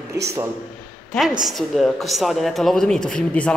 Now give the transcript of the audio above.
Bristol. Thanks to the custodian that allowed me to film this.